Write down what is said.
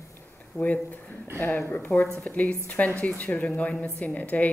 With reports of at least 20 children going missing a day.